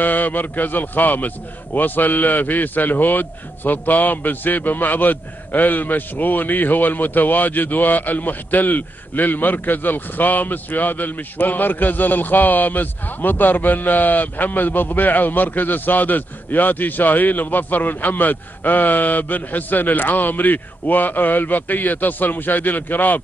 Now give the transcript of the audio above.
المركز الخامس وصل في سلهود سلطان بن سيب معضد المشغوني هو المتواجد والمحتل للمركز الخامس في هذا المشوار. المركز الخامس مطر بن محمد بن ضبيعه، والمركز السادس يأتي شاهين المظفر بن محمد بن حسن العامري، والبقية تصل مشاهدينا الكرام.